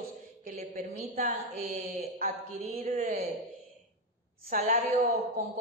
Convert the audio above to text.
Que le permitan adquirir salarios con